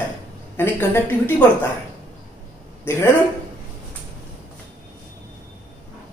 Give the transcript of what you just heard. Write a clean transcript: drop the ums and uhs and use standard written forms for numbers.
यानी कंडक्टिविटी बढ़ता है। देख रहे हैं ना।